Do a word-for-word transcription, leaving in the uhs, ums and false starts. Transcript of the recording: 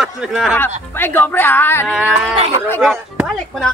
Paigo, pre, ha. Balik mo na.